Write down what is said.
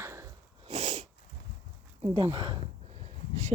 Йдемо. Ще.